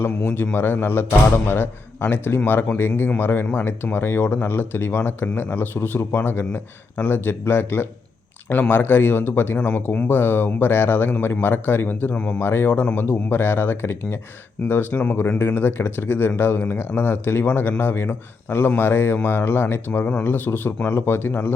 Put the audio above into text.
மூஞ்சி மரம், நல்ல தாடை மரம், அனைத்துலேயும் மரம் கொண்டு எங்கெங்கே மரம் வேணுமோ அனைத்து மரையோட நல்ல தெளிவான கன்று, நல்ல சுறுசுறுப்பான கன்று, நல்ல ஜெட் பிளாக்கில் நல்ல மரக்காரி வந்து பார்த்திங்கன்னா நமக்கு ரொம்ப ரொம்ப ரேராக தாங்க இந்த மாதிரி மரக்காரி வந்து நம்ம மரையோடு நம்ம வந்து ரொம்ப ரேராக தான் கிடைக்குங்க. இந்த வருஷத்தில் நமக்கு 2 கன்று தான் கிடச்சிருக்கு. இது ரெண்டாவது கன்றுங்க. ஆனால் தெளிவான கன்னாக வேணும். நல்ல மரை நல்லா அனைத்து மரங்களும் நல்ல சுறுசுறுப்பு, நல்ல பார்த்தி நல்ல.